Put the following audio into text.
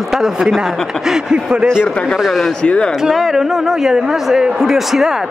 Resultado final. Y por eso, Cierta carga de ansiedad, ¿no? Claro, no, y además curiosidad.